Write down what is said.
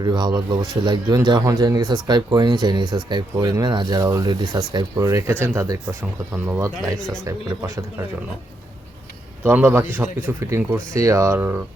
ভালো লাগলে অবশ্যই লাইক দেবেন। যারা এখন চ্যানেলকে সাবস্ক্রাইব করেনি, চ্যানেলকে সাবস্ক্রাইব করে নেবেন। আর যারা অলরেডি সাবস্ক্রাইব করে রেখেছেন তাদেরকে অসংখ্য ধন্যবাদ লাইক সাবস্ক্রাইব করে পাশে থাকার জন্য। তো আমরা বাকি সব কিছু ফিটিং করছি আর।